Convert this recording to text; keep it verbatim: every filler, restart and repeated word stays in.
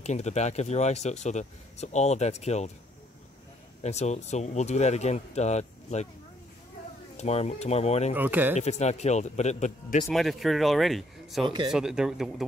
Into the back of your eye, so so the so all of that's killed. And so so we'll do that again, uh, like tomorrow tomorrow morning. Okay. If it's not killed, but it, but this might have cured it already. So Okay. So the the, the, the